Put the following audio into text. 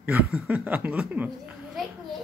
Anladın mı? Yürek niye?